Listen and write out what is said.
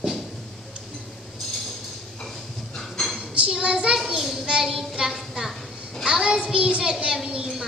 Čile za ním, velí Trachta, ale zvíře nevnímá.